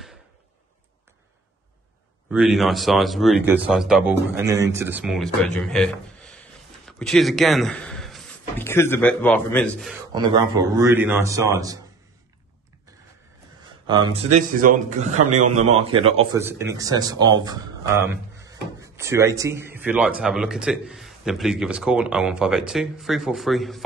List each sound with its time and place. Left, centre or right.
2.3 s a man's voice: centre
6.9 s a man's voice: centre
10.1 s speech: centre
13.8 s a man's voice: centre